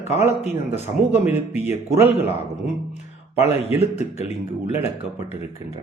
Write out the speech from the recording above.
காலத்தின் அந்த சமூகம் எழுப்பிய குரல்களாகவும் பல எழுத்துக்கள் இங்கு உள்ளடக்கப்பட்டிருக்கின்றன.